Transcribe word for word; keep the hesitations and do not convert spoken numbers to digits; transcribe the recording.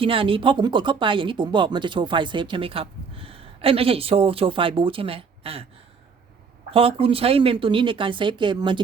ที่หน้านี้พอผมกดเข้าไปอย่างที่ผมบอกมันจะโชว์ไฟล์เซฟใช่ไหมครับ เอ้ยไม่ใช่โชว์โชว์ไฟล์บูทใช่ไหมอ่า พอคุณใช้เมมตัวนี้ในการเซฟเกมมันจะ